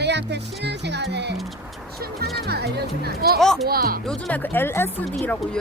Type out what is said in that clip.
저희한테 쉬는 시간에 춤 하나만 알려주면 안 돼요? 어? 좋아. 요즘에 그 LSD라고.